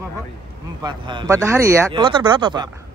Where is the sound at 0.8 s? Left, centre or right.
Centre.